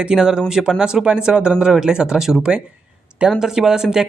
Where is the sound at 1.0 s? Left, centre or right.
Right.